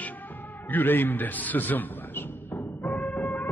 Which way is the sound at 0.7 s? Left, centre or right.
Left.